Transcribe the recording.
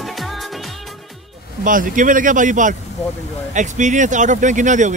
बस किवें लग्या भाजी पार्क? बहुत enjoy. Experience out of 10 कितना दोगे?